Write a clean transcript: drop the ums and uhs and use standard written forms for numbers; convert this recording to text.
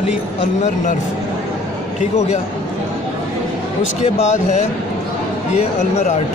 Ulnar nerve, ठीक हो गया। उसके बाद है ये अल्नर आर्टरी।